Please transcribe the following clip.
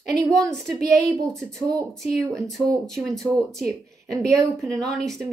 And he wants to be able to talk to you and talk to you and talk to you and be open and honest and